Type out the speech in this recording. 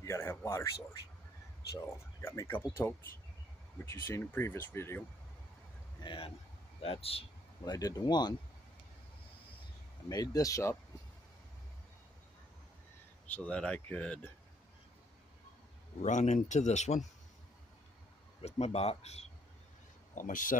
You got to have water source. So I got me a couple totes, which you've seen in the previous video, and that's what I did to one. I made this up so that I could run into this one with my box, all my